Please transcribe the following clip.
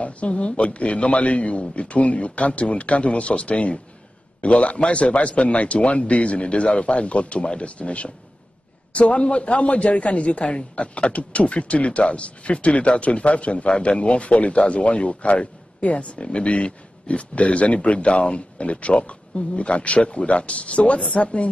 But normally you can't even sustain you. Because myself, I spent 91 days in the desert before I got to my destination. So how much jerrycan did you carry? I took two 50 liters, 50 liters, 25, 25, then 1 4 liters, the one you will carry. Yes. Maybe if there is any breakdown in the truck, you can trek with that. So what's happening?